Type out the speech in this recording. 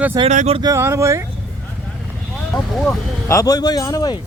സൈഡായി കൊടുക്കുക. ആന പോയി, ആ പോയി പോയി, ആന പോയി.